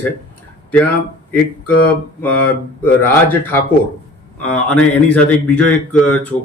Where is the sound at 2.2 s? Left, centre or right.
Centre.